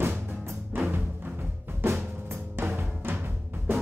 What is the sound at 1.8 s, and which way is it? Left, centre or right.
Drum, right.